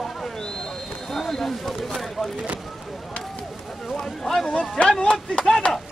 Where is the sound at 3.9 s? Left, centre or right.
Centre.